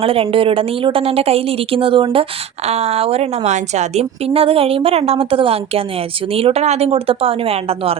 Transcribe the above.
ഞങ്ങൾ രണ്ടുപേരും നീലൂട്ടൻ എന്റെ കയ്യിലിരിക്കുന്നത് കൊണ്ട് ഒരെണ്ണം വാങ്ങിച്ചാദ്യം. പിന്നെ അത് കഴിയുമ്പോൾ രണ്ടാമത്തത് വാങ്ങിക്കാമെന്ന് വിചാരിച്ചു. നീലൂട്ടൻ ആദ്യം കൊടുത്തപ്പോൾ അവന് വേണ്ടെന്ന് പറഞ്ഞു.